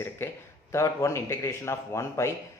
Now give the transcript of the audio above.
இருக்குது. Third one, integration of 1 by